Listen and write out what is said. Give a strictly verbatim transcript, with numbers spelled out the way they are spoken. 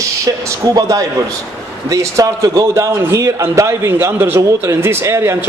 Scuba divers. They start to go down here and diving under the water in this area and.